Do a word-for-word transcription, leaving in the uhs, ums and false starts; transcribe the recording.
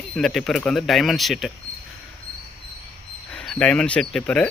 இந்த டிப்பருக்கு வந்து diamond sheet diamond sheet tipper.